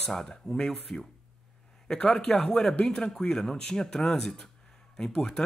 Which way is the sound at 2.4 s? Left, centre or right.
Centre.